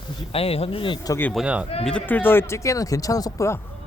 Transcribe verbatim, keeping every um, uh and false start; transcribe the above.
아니, 현준이 저기 뭐냐, 미드필더에 뛰기에는 괜찮은 속도야.